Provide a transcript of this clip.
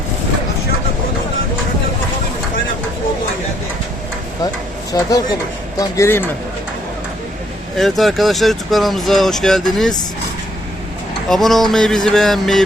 Aşağıda buradan şartel kapalıymış, kaynak motor olduğu yerde. Ha, şartel kapı. Tamam, geleyim ben. Evet arkadaşlar, YouTube kanalımıza hoş geldiniz. Abone olmayı, bizi beğenmeyi,